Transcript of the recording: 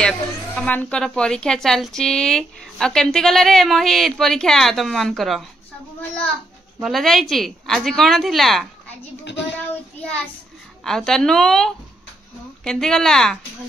ମାନଙ୍କର ପରୀକ୍ଷା ଚାଲିଛି। ଆଉ କେମିତି ଗଲା ରେ ମହିତ ପରୀକ୍ଷା ତମ ମାନଙ୍କର? ସବୁ ଭଲ। ଭଲ ଯାଇଛି। ଆଜି କଣ ଥିଲା? ଆଜି ଭୂଗୋଳ ଆଉ ଇତିହାସ। ଆଉ ତନୁ, କେମିତି ଗଲା?